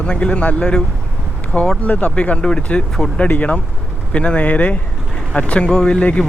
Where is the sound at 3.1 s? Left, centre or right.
Left.